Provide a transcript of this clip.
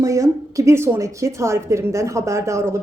Ki bir sonraki tariflerimden haberdar olabilirsiniz.